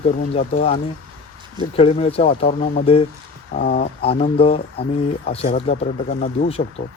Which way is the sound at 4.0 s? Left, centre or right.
Left.